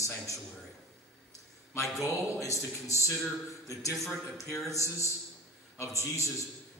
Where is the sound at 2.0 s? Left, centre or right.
Left.